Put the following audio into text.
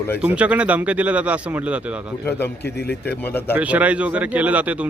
तुमच्याकडनं धमक्या दिल्या जातात असं म्हटलं जाते दादा. कुठं धमकी दिली ते मला दाखवा. प्रेशराईज वगैरे केलं जाते.